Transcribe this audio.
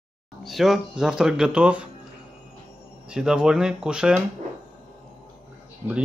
Все, завтрак готов. Все довольны, кушаем.